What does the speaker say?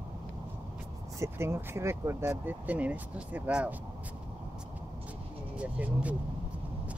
Tengo que recordar de tener esto cerrado y hacer un loop.